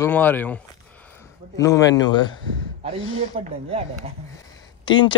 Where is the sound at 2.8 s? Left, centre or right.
Right.